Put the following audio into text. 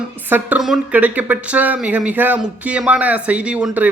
சற்று முன் கிடைக்கப்பெற்ற மிக மிக முக்கியமான செய்தி ஒன்று.